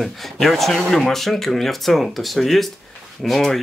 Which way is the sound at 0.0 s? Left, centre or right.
Centre.